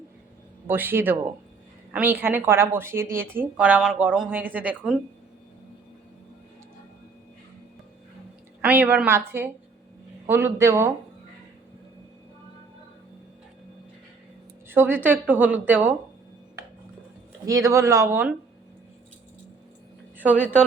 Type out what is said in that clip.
বসিয়ে দেবো। আমি এখানে কড়া বসিয়ে দিয়েছি, কড়া আমার গরম হয়ে গেছে দেখুন। আমি এবার মাছে হলুদ দেব, সবজিতে একটু হলুদ দেব, দিয়ে দেবো লবণ। সবজিতেও।